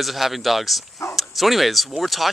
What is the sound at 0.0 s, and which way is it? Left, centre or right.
Speech, centre.